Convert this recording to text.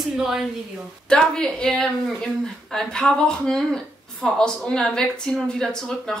Neuen Video. Da wir in ein paar Wochen aus Ungarn wegziehen und wieder zurück nach